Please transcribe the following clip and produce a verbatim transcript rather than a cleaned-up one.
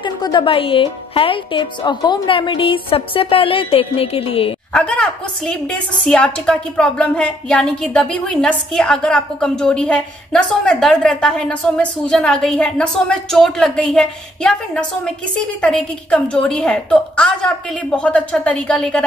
Icon को दबाइए health tips और होम रेमेडीज सबसे पहले देखने के लिए। अगर आपको slip disc sciatica की प्रॉब्लम है, यानी कि दबी हुई नस की अगर आपको कमजोरी है, नसों में दर्द रहता है, नसों में सूजन आ गई है, नसों में चोट लग गई है या फिर नसों में किसी भी तरह की कमजोरी है, तो आज आपके लिए बहुत अच्छा तरीका लेकर